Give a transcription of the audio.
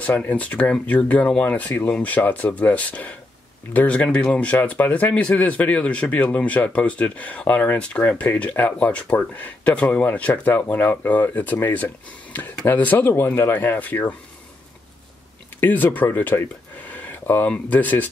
On Instagram, you're going to want to see loom shots of this. There's going to be loom shots. By the time you see this video, there should be a loom shot posted on our Instagram page at WatchReport. Definitely want to check that one out. It's amazing. Now, this other one that I have here is a prototype. This is